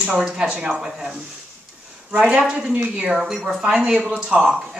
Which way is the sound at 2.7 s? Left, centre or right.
Right.